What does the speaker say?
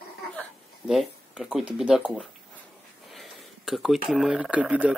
Да? Какой ты бедокур. Какой ты маленький бедокур.